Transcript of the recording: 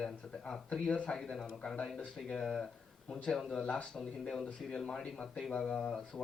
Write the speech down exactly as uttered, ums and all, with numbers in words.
ಅನ್ಸುತ್ತೆ. ಹಾಂ, three years ಆಗಿದೆ ನಾನು ಕನ್ನಡ ಇಂಡಸ್ಟ್ರಿಗೆ. ಮುಂಚೆ ಒಂದು ಲಾಸ್ಟ್ ಒಂದು ಹಿಂದೆ ಒಂದು ಸೀರಿಯಲ್ ಮಾಡಿ, ಮತ್ತೆ ಇವಾಗ ಸುವರ್ಣ.